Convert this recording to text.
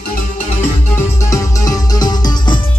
(no speech)